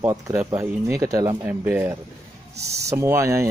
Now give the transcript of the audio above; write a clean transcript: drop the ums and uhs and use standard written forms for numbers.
Pot gerabah ini ke dalam ember. Semuanya.